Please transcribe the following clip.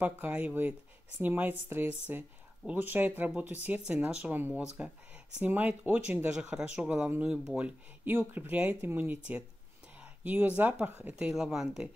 Успокаивает, снимает стрессы, улучшает работу сердца и нашего мозга, снимает очень даже хорошо головную боль и укрепляет иммунитет. Ее запах этой лаванды.